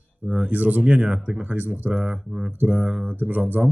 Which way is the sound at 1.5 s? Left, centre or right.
Right.